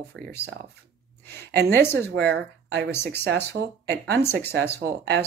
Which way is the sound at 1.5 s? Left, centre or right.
Right.